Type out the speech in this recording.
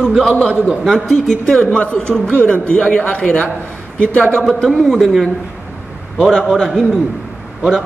Syurga Allah juga. Nanti kita masuk syurga nanti hari akhirat, kita akan bertemu dengan orang-orang Hindu, orang.